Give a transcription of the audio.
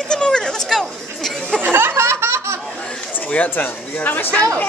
Get them over there. Let's go. We got time. We got time. How much time?